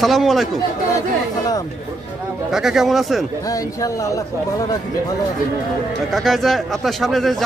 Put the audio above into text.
আসসালামু আলাইকুম। কাকা কেমন আছেন? হ্যাঁ ইনশাআল্লাহ, আল্লাহ খুব ভালো রাখছে, ভালো আছে। কাকা, যে আপনার সামনে যে